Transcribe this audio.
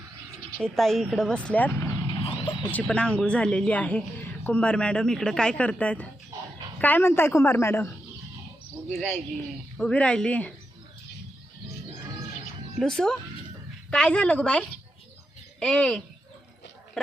हे ताई इकडं बसल्यात, त्याची पण आंघोळ झालेली आहे. कुंभार मॅडम इकडं काय करतायत? काय म्हणताय कुंभार मॅडम? उभी राहिली. उभी राहिली. लुसू, काय झालं ग बाय? ए.